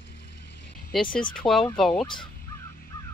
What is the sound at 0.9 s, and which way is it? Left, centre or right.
Speech, centre.